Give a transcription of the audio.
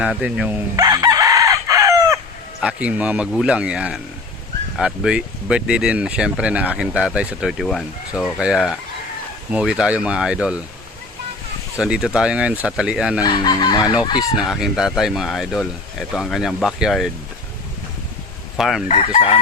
Natin yung aking mga magulang yan. At birthday din syempre ng aking tatay sa 31. So kaya umuwi tayo, mga idol. So andito tayo ngayon sa talian ng mga nokis ng aking tatay, mga idol. Ito ang kanyang backyard farm dito sa amin.